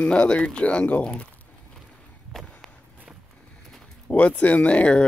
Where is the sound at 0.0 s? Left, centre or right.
Left.